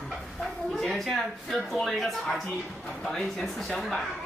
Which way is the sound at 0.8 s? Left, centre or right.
Centre.